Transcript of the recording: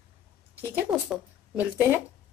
ठीक है दोस्तों, मिलते हैं।